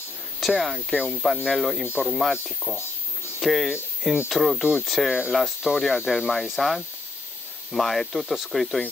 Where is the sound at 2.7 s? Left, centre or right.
Centre.